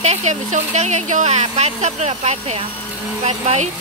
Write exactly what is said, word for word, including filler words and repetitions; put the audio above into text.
ផ្ទះជាមធ្យមអញ្ចឹងយើងយកអាប៉ែតសិបឬអាប៉ែតសិបប្រាំ ប៉ែតសិបបី។